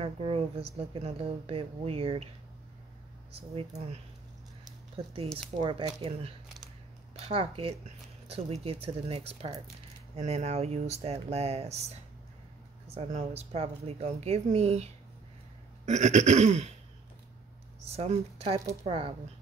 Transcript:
Groove is looking a little bit weird, so we're gonna put these four back in the pocket till we get to the next part, and then I'll use that last because I know it's probably gonna give me some type of problem.